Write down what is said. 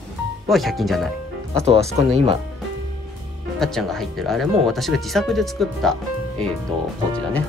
は100均じゃない。あとはあそこの今、たっちゃんが入ってる、あれも私が自作で作った、ポーチだね。